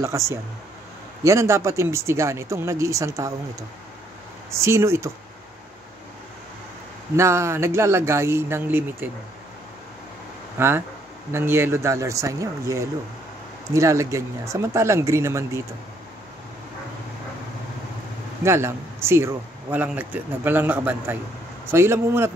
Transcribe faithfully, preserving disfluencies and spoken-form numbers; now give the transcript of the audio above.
Malakas yan. Yan ang dapat imbestigahan, itong nag-iisang taong ito. Sino ito? Na naglalagay ng limited. Ha? Ng yellow dollar sign niya, yellow. Nilalagyan niya. Samantalang green naman dito. Nga lang, zero. Walang, nag, walang nakabantay. So, yun lang po muna.